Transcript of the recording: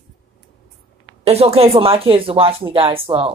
It's okay for my kids to watch me die slow.